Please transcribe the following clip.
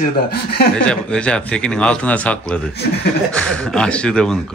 Da. Recep tekinin altına sakladı. Aşçı da bunu.